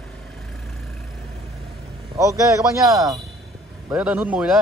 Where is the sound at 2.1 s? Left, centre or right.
Centre.